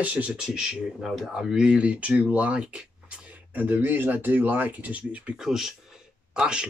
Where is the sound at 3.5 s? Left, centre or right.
Right.